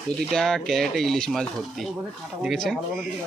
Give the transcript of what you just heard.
প্রতিটা ক্যারেটে ইলিশ মাছ ভর্তি, দেখেছেন?